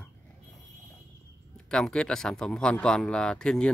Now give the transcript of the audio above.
Cam kết là sản phẩm hoàn toàn là thiên nhiên.